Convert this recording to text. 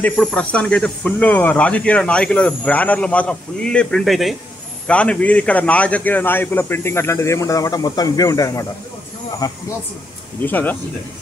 ఇప్పుడు ప్రస్తుతానికి అయితే ఫుల్ రాజకీయ నాయకుల బ్యానర్లు మాత్రం ఫుల్లీ ప్రింట్ అవుతాయి. కానీ వీరి ఇక్కడ రాజకీయ నాయకుల ప్రింటింగ్ అట్లాంటిది ఏముండదు అనమాట, మొత్తం ఇవే ఉంటాయి అనమాట. చూసారా?